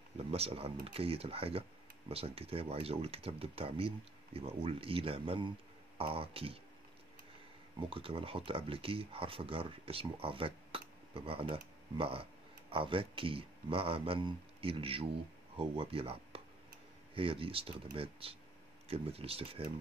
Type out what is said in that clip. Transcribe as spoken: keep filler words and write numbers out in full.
لما أسأل عن ملكية الحاجة، مثلا كتاب وعايز أقول الكتاب ده بتاع مين، يبقى أقول إلى من، à qui. ممكن كمان أحط قبل qui حرف جر اسمه avec بمعنى مع. Avec qui مع من، il joue هو بيلعب. هي دي استخدامات كلمة الاستفهام.